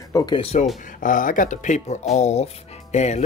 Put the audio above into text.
Okay, so I got the paper off, and